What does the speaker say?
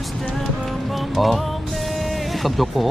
식감 좋고.